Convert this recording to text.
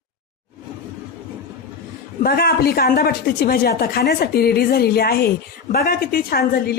बघा, आपली कांदा बटाट्याची भाजी आता खाण्यासाठी रेडी झालेली आहे. बघा किती छान झालेली.